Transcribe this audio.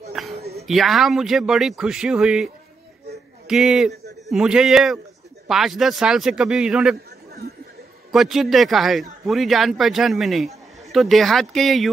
यहाँ मुझे बड़ी खुशी हुई कि मुझे ये 5-10 साल से कभी इन्होंने क्वचित देखा है, पूरी जान पहचान में नहीं। तो देहात के ये।